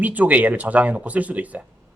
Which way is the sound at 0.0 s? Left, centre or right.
Right.